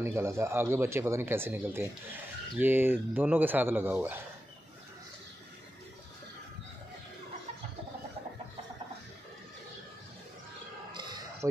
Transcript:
निकाला था, आगे बच्चे पता नहीं कैसे निकलते हैं। ये दोनों के साथ लगा हुआ है। और।